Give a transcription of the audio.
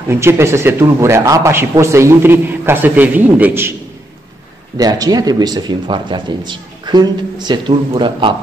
Începe să se tulbure apa și poți să intri ca să te vindeci. De aceea trebuie să fim foarte atenți. Când se tulbură apa.